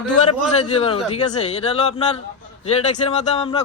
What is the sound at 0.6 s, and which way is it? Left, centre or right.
Speech, centre.